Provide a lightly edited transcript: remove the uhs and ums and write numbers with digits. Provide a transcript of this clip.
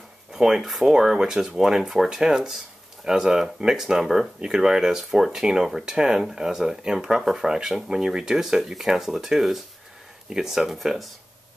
0.4, which is 1 and 4 tenths, as a mixed number, you could write it as 14 over 10 as an improper fraction. When you reduce it, you cancel the 2's, you get 7 fifths.